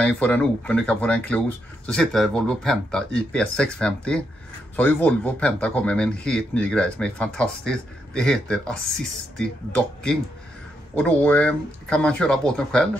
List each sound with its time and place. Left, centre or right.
0.0 s speech: centre
11.0 s speech: centre